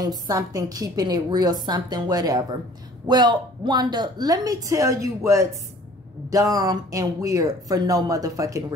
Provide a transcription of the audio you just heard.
Something, keeping it real, something, whatever. Well, Wanda, let me tell you what's dumb and weird for no motherfucking reason.